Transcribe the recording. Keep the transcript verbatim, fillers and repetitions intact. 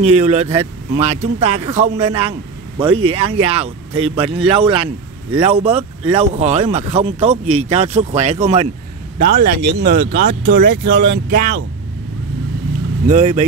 Nhiều loại thịt mà chúng ta không nên ăn, bởi vì ăn vào thì bệnh lâu lành, lâu bớt, lâu khỏi mà không tốt gì cho sức khỏe của mình. Đó là những người có cholesterol cao, người bị.